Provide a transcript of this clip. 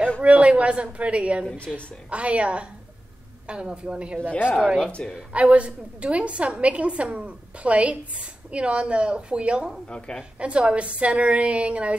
It really wasn't pretty. And interesting. I don't know if you want to hear that story. Yeah, I'd love to. I was making some plates, you know, on the wheel. Okay. And so I was centering, and I was